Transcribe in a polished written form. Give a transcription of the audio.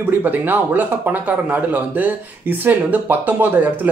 இப்படி பார்த்தீங்கன்னா உலக பணக்கார நாடுல வந்து இஸ்ரேல் வந்து 19வது இடத்துல.